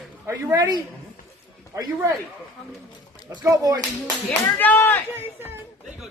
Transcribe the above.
Are you ready? Are you ready? Let's go, boys. Get her done!